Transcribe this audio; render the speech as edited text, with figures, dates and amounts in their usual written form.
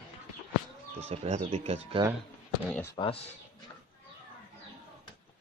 Itu CB13 juga, ini Espass.